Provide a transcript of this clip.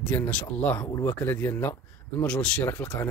ديالنا ان شاء الله والوكالة ديالنا. المرجو الاشتراك في القناة.